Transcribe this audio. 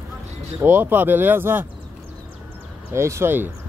Opa, beleza? É isso aí.